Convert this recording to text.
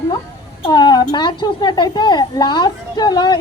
Match చూసినట్టయితే లాస్ట్లో.